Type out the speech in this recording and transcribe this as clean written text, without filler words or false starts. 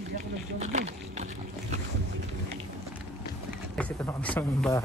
Guys, ito na kami sa aming bahay.